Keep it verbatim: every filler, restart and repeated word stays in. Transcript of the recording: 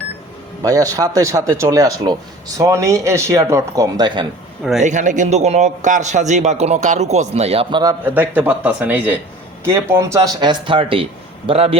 ভাইয়া, সাথে সাথে চলে আসলো Sony Asia dot com, দেখেন। Right. এখানে কিন্তু কোনো কারসাজি বা কোনো কারুকাজ নাই, আপনারা দেখতে পাত্তাছেন। এই যে কে পঞ্চাশ এস থার্টি ব্রাভিয়া।